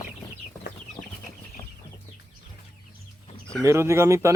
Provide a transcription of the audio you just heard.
So meron din kami tanim.